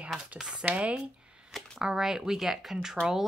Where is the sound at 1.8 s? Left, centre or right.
Centre.